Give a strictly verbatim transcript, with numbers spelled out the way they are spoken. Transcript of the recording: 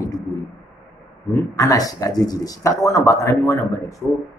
Maiduguri, ana shiga jeji da shi. Kaga wannan ba ƙaramin wannan bane. So.